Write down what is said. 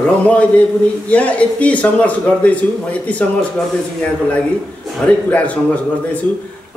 र म अहिले पनि यहाँ यति सङ्घर्ष गर्दैछु, म यति सङ्घर्ष गर्दैछु यहाँको लागि, हरेक कुराहरू सङ्घर्ष गर्दैछु।